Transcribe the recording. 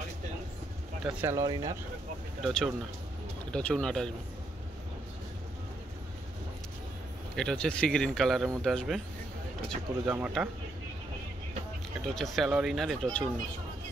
এটা সালোয়ার ইনার, এটা হচ্ছে ওড়না, এটা হচ্ছে ওড়নাটা আসবে। এটা হচ্ছে সি গ্রিন কালারের মধ্যে আসবে। এটা হচ্ছে পুরো জামাটা, এটা হচ্ছে সালোয়ার ইনার, এটা হচ্ছে ওড়না।